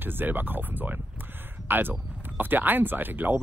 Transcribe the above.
Selber kaufen sollen. Also, auf der einen Seite glaube